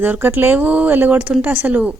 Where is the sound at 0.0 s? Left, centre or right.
Right.